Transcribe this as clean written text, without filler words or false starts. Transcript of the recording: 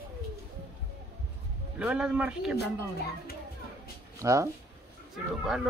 Leo lazima rishike bamba ule. Ha? Silo kwa.